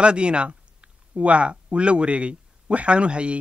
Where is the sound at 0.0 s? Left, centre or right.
Right.